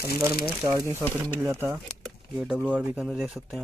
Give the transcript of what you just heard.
अंदर में charging socket मिल जाता है, ये WRB के अंदर देख सकते हैं।